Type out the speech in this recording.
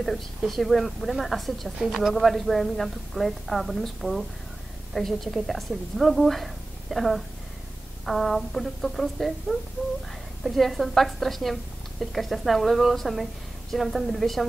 Určitě těšit, budeme asi častěji vlogovat, když budeme mít na to klid a budeme spolu, takže čekejte asi víc vlogů. A budu to prostě, takže já jsem fakt strašně teďka šťastná, ulevilo se mi, že nám tam byt vyšel.